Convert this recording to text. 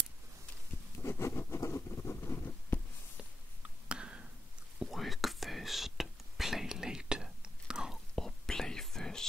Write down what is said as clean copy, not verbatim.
Work first, play later, or play first,